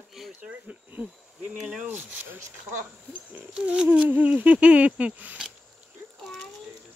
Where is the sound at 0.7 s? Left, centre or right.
Right.